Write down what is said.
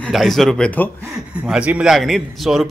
250 रुपये तो हंसी मजाक नहीं, 100 रुपये।